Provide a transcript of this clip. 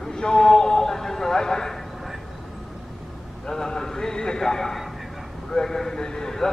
優勝を果たしてください。皆さんの一年結果、プロ野球選手を目指